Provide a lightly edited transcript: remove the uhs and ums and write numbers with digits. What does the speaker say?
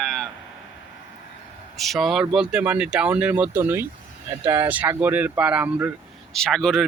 শহর বলতে মানে টাউনের মতনই, একটা সাগরের পাড়, আমরা সাগরের।